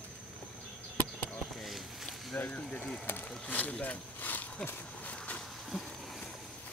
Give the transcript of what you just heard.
Okay. Taking the distance, taking the distance.